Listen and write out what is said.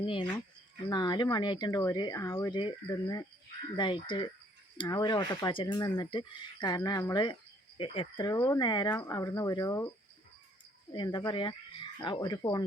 തന്നെയാണ്. 4 മണിയായിട്ടുണ്ട് ഒരു ആ ഒരു ഇതൊന്ന് ഇതായിട്ട് ആ ഒരു ഓട്ടപ്പാച്ചിലിൽ നിന്നിട്ട്. കാരണം നമ്മൾ എത്രയോ നേരം അവിടുന്ന് ഓരോ എന്താ പറയുക, ഒരു ഫോൺ.